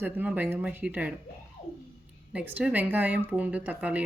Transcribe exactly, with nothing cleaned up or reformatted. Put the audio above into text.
சேர்த்தோம்னா பயங்கரமாக ஹீட் ஆகிடும். நெக்ஸ்ட்டு வெங்காயம், பூண்டு, தக்காளி.